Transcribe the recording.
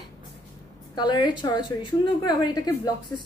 কালারের ছড়াছড়ি সুন্দর করে আবার এটাকে ব্লক।